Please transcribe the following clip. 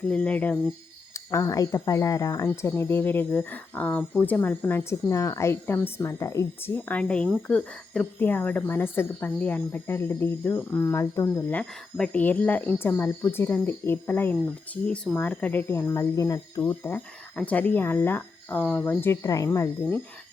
ಇಲ್ಲಡ್ ಐತ ಪಳಾರ ಅಂಚನೆ ದೇವೆರೆಗ್ ಪೂಜೆ ಮಲ್ಪುನಂಚಿತ್ತಿನ ಐಟಮ್ಸ್ ಮಾತ ಇಜ್ಜಿ. ಆಂಡ ಎಂಕ್ ತೃಪ್ತಿ ಆವಡ್ ಮನಸ್ಸುಗ್ ಪಂದ್ ಯಾನ್ ಬಟ್ಟಲ್ಡ್ ದೀದ್ ಮಲ್ತೊಂದುಲ್ಲೆ. ಬಟ್ ಏರ್ಲ ಇಂಚ ಮಲ್ಪುಜೆರಂದ್ ಏಪಲ ಎನ್ನುಡ್ಚಿ. ಸುಮಾರ್ ಕಡೆಟ್ ಯಾನ್ ಮಲ್ದಿನ ತೂತೆ. ಅಂಚಾದ್ ಯಾನ್ಲ ಒಂಜಿ ಟ್ರೈ ಮಲ್ದಿನಿ.